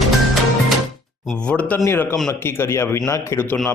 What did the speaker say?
વળતરની રકમ નક્કી કર્યા વિના ખેડૂતોના.